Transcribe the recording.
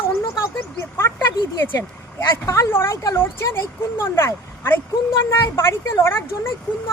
অন্য কাউকে পাট্টা দিয়ে দিয়েছেন। তার লড়াইটা লড়ছেন এই কুন্দন রায়। আর এই কুন্দন রায় বাড়িতে লড়ার জন্যই কুন্দন।